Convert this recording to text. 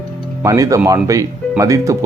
மனித மாண்பை மதித்து.